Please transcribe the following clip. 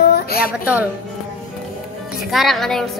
Ya betul. Sekarang ada yang